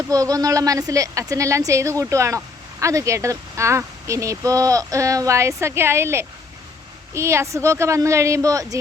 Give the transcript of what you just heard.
പോകുമെന്നുള്ള മനസ്സിൽ അച്ഛനെല്ലാം ചെയ്തു കൂട്ടുവാണോ? അത് കേട്ടതും ആ ഇനിയിപ്പോൾ വയസ്സൊക്കെ ആയില്ലേ, ഈ അസുഖമൊക്കെ വന്നു കഴിയുമ്പോൾ.